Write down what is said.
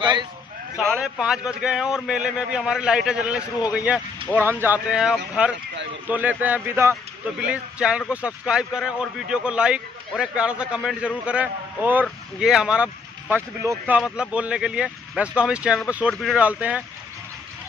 5:30 बज गए हैं और मेले में भी हमारी लाइटें जलनी शुरू हो गई हैं और हम जाते हैं अब घर, तो लेते हैं विदा। तो प्लीज़ चैनल को सब्सक्राइब करें और वीडियो को लाइक और एक प्यारा सा कमेंट जरूर करें। और ये हमारा फर्स्ट ब्लॉग था मतलब बोलने के लिए, वैसे तो हम इस चैनल पर शॉर्ट वीडियो डालते हैं।